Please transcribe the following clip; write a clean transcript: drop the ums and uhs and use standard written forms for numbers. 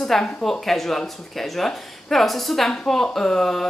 Tempo casual sul casual, però allo stesso tempo.